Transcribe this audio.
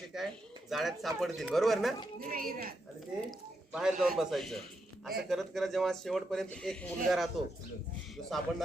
ते काय जाळ्यात सापडतील, बरोबर ना? आणि ते बाहेर जाऊन बसायचं. असं करत करत जेव्हा शेवटपर्यंत एक मुलगा राहतो जो सापडणार.